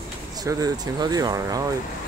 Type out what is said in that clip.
车子停错地方了，然后。